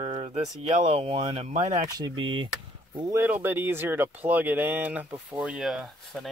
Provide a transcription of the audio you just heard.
This yellow one, it might actually be a little bit easier to plug it in before you